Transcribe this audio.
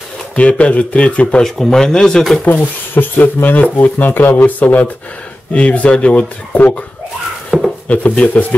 И опять же третью пачку майонеза. Я так понял, что этот майонез будет на крабовый салат. И взяли вот кок. Это бетас.